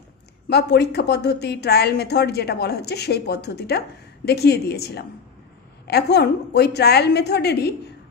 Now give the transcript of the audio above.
বা পরীক্ষা পদ্ধতি, ট্রায়াল মেথড যেটা বলা হচ্ছে, সেই পদ্ধতিটা দেখিয়ে দিয়েছিলাম। এখন ওই ট্রায়াল মেথডেরই